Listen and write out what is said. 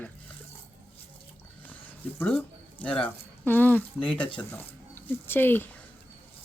ఇప్పుడు నేరా నెయ్యి టచ్ చేద్దాం. చెయ్యి.